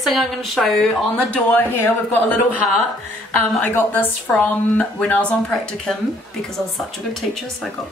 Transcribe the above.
Thing I'm going to show you on the door here, we've got a little heart. I got this from when I was on practicum because I was such a good teacher, so I got